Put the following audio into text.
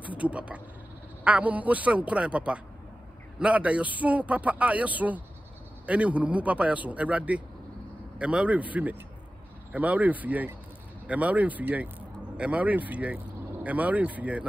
Afotuo papa a mohyɛ nkuran papa na adayɛso papa a yɛso ne nhunumu papa a yɛso. Awurade, ɛma werɛ mfi me, ɛma werɛ mfi yɛn, ɛma werɛ mfi yɛn, ɛma werɛ mfi yɛn, ɛma werɛ mfi yɛn.